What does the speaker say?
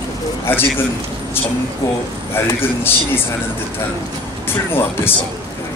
아직은 젊고 맑은 신이 사는 듯한 풀무 앞에서.